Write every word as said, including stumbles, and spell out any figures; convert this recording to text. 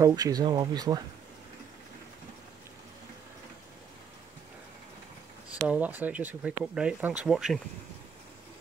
Coaches though, obviously. So that's it, just a quick update. Thanks for watching.